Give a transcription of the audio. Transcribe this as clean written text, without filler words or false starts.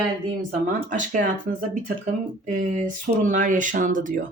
Geldiğim zaman aşk hayatınızda bir takım sorunlar yaşandı diyor.